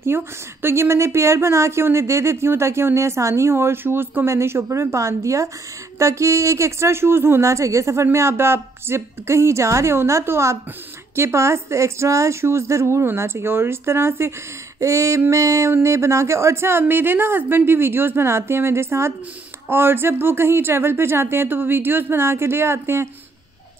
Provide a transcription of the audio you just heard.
हूँ। तो ये मैंने पेयर बना के उन्हें दे देती हूँ ताकि उन्हें आसानी हो। और शूज़ को मैंने शॉपर में बांध दिया ताकि एक एक्स्ट्रा शूज़ होना चाहिए सफ़र में। आप जब कहीं जा रहे हो ना तो आपके पास एक्स्ट्रा शूज़ ज़रूर होना चाहिए। और इस तरह से मैं उन्हें बना के, और अच्छा मेरे ना हस्बैंड भी वीडियोस बनाते हैं मेरे साथ, और जब वो कहीं ट्रैवल पे जाते हैं तो वो वीडियोस बना के ले आते हैं।